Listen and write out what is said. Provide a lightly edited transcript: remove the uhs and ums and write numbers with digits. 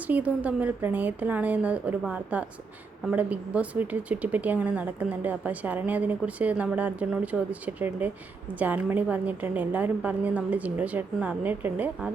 ശ്രീതുവും തമ്മിൽ പ്രണയത്തിലാണ് എന്ന ഒരു വാർത്ത നമ്മുടെ ബിഗ് ബോസ് വീട്ടിൽ ചുറ്റിപ്പറ്റി അങ്ങനെ നടക്കുന്നുണ്ട്. അപ്പോൾ ശരണി അതിനെക്കുറിച്ച് നമ്മുടെ അർജുനോട് ചോദിച്ചിട്ടുണ്ട്, ജാൻമണി പറഞ്ഞിട്ടുണ്ട്, എല്ലാവരും പറഞ്ഞ് നമ്മുടെ ജിൻഡോ ചേട്ടൻ അറിഞ്ഞിട്ടുണ്ട്.